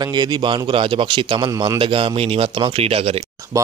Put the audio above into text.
තරඟයේදී භානුක රාජපක්ෂ ඉතාමත් මන්දගාමී ඉනිමක් තමයි ක්‍රීඩා කරේ.